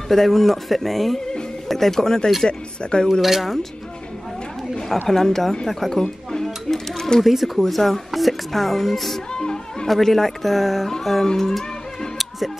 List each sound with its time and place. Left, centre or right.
0.1 s speech: centre
3.2 s speech: centre
5.0 s speech: centre
5.7 s a sound: centre
7.2 s speech: centre
9.3 s music: centre
9.8 s speech: centre